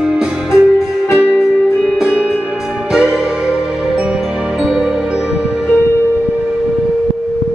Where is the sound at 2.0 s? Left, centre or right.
Centre.